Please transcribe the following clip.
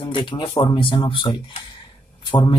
हम देखेंगे formation of soil.